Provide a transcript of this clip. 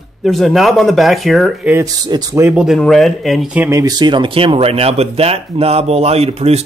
There's a knob on the back here. It's labeled in red, and you can't maybe see it on the camera right now, but that knob will allow you to produce